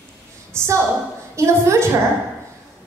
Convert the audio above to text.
So, in the future,